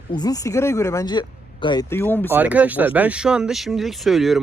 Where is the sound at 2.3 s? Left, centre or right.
Centre.